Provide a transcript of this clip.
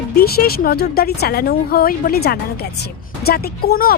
বিশেষ নজরদারি চালানো হয় বলে জানানো গেছে, যাতে কোনো